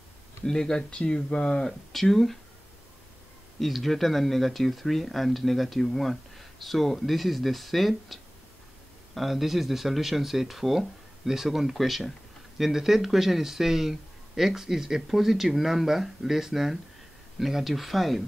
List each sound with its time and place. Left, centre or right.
0.5 s speech: centre
1.9 s speech: centre
3.5 s speech: centre